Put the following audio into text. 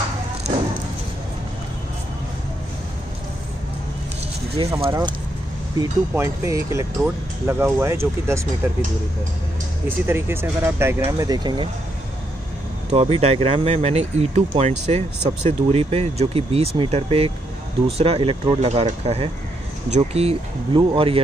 ये हमारा P2 point पे एक इलेक्ट्रोड लगा हुआ है जो कि 10 मीटर की दूरी पर है। इसी तरीके से अगर आप डायग्राम में देखेंगे तो अभी डायग्राम में मैंने E2 point से सबसे दूरी पे जो कि 20 मीटर पे एक दूसरा इलेक्ट्रोड लगा रखा है जो कि ब्लू और